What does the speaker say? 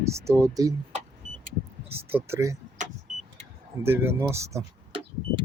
101, 103, 90.